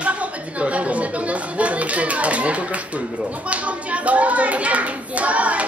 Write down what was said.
Похлопайте нам в ладоши, это у нас Он только что играл. Ну, погромче.